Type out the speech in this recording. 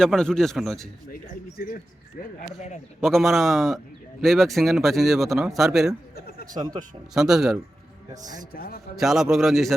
చెప్పండి, షూట్ చేసుకుంటాం వచ్చి. ఒక మన ప్లేబ్యాక్ సింగర్ని పరిచయం చేయబోతున్నాం. సార్ పేరు? సంతోష్. సంతోష్ గారు చాలా ప్రోగ్రామ్ చేశారు.